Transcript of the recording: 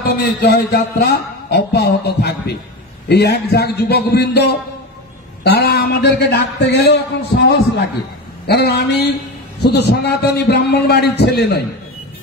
সনাতনের জয়যাত্রা অব্যাহত থাকবে। এই এক ঝাঁক যুবকবৃন্দ, তারা আমাদেরকে ডাকতে গেলেও এখন সাহস লাগে, কারণ আমি শুধু সনাতনী ব্রাহ্মণ বাড়ির ছেলে নই।